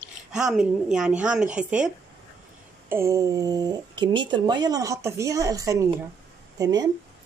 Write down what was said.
هعمل حساب كمية المية اللي أنا حاطه فيها الخميره، تمام.